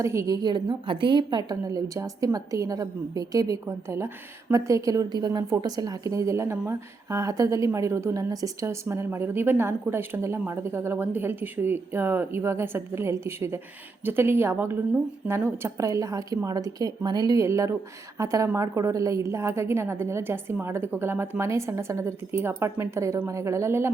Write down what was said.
ಹೀಗೆ ಹೇಗೆ ಹೇಳಿದ್ನೋ ಅದೇ ಪ್ಯಾಟರ್ನಲ್ಲಿ ಜಾಸ್ತಿ ಮತ್ತೆ ಏನಾರ ಬೇಕೇ ಬೇಕು ಅಂತ ಇಲ್ಲ. ಮತ್ತು ಕೆಲವ್ರದ್ದು ಇವಾಗ ನಾನು ಫೋಟೋಸ್ ಎಲ್ಲ ಹಾಕಿದ್ದೀನಿ, ಇದೆಲ್ಲ ನಮ್ಮ ಹತ್ತಿರದಲ್ಲಿ ಮಾಡಿರೋದು, ನನ್ನ ಸಿಸ್ಟರ್ಸ್ ಮನೇಲಿ ಮಾಡಿರೋದು. ಇವನ್ ನಾನು ಕೂಡ ಇಷ್ಟೊಂದೆಲ್ಲ ಮಾಡೋದಕ್ಕಾಗಲ್ಲ. ಒಂದು ಹೆಲ್ತ್ ಇಶ್ಯೂ, ಇವಾಗ ಸದ್ಯದಲ್ಲಿ ಹೆಲ್ತ್ ಇಶ್ಯೂ ಇದೆ. ಜೊತೆಲಿ ಯಾವಾಗ್ಲೂ ನಾನು ಚಪ್ಪರ ಎಲ್ಲ ಹಾಕಿ ಮಾಡೋದಕ್ಕೆ ಮನೇಲೂ ಎಲ್ಲರೂ ಆ ಥರ ಮಾಡಿಕೊಡೋರೆಲ್ಲ ಇಲ್ಲ. ಹಾಗಾಗಿ ನಾನು ಅದನ್ನೆಲ್ಲ ಜಾಸ್ತಿ ಮಾಡೋದಕ್ಕೆ ಹೋಗಲ್ಲ. ಮತ್ತು ಮನೆ ಸಣ್ಣ ಸಣ್ಣದಿರ್ತೈತಿ, ಈಗ ಅಪಾರ್ಟ್ಮೆಂಟ್ ಥರ ಇರೋ ಮನೆಗಳಲ್ಲೆಲ್ಲ.